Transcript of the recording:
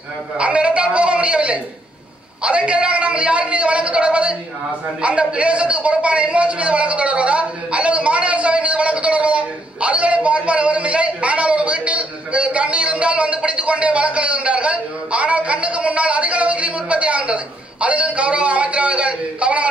அந்த இடத்தால் போக முடியவில்லை. அதற்கு எதிராக நாங்கள் யார் மீது வழக்கு தொடர்வது? அந்த பிரதேசத்துக்கு பொறுப்பான எம்ஓஎச் மீது வழக்கு தொடர்வதா அல்லது மாநகர சபை மீது வழக்கு தொடர்வதா? அதுகளை பார்ப்பார் எவரும் இல்லை. ஆனால் ஒரு வீட்டில் தண்ணீர் இருந்தால் வந்து பிடித்துக் கொண்டே வழக்கு எழுதுகின்றார்கள். ஆனால் கண்ணுக்கு முன்னால் அதிக அளவு கிருமி உற்பத்தி ஆகின்றது. அதிலும் கௌரவ அமைச்சர் அவர்கள் கவனம்.